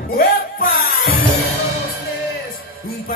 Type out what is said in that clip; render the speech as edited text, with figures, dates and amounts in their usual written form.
¡Uepa! 2, 3, un.